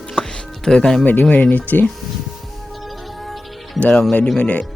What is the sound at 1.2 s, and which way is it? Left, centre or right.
Speech, left.